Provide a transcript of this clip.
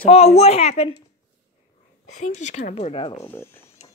Oh, what happened? The thing just kind of blurred out a little bit.